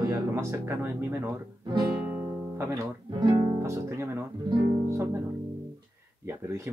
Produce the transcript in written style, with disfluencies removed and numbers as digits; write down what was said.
Ya lo más cercano es mi menor, fa menor, fa sostenido menor, sol menor. Ya, pero dijimos